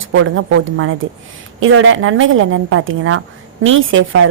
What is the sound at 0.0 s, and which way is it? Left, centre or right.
A woman's voice, right.